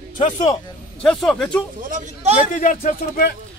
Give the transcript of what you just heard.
600, 600 बेचू 35,600 रुपये।